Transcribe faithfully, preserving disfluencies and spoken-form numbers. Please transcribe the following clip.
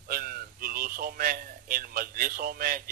इन जुलूसों में, इन मजलिसों में।